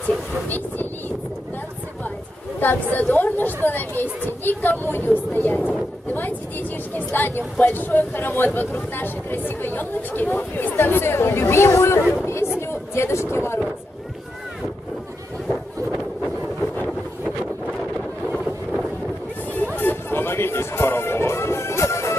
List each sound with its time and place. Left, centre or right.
0.5 s a sound: left
2.6 s speech: left
7.2 s speech: left
15.4 s wind noise: centre
18.4 s wind noise: centre
19.5 s music: left